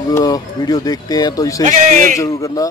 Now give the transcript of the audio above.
Video देखते हैं तो इसे शेयर जरूर करना।